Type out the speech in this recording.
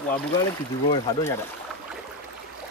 ပှၤဘူးကလၢထံတူၢ်ဖိဖးဒိၣ်ညါဒီး.